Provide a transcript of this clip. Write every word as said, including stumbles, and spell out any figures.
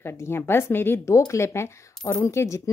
कर दी हैं। बस मेरी दो क्लिप हैं और उनके जितने।